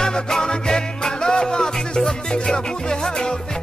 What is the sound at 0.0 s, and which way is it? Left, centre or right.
Music, left.